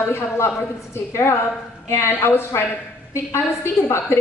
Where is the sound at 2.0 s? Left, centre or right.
Left.